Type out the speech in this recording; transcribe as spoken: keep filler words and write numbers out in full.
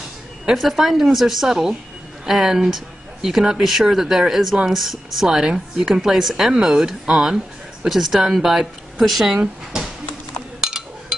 If the findings are subtle and you cannot be sure that there is lung sliding, you can place M mode on, which is done by pushing.